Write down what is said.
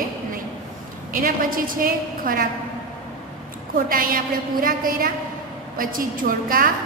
નહીં. એના પછી છે ખરા ખોટા, અહીંયા આપણે પૂરા કર્યા. પછી જોડકા.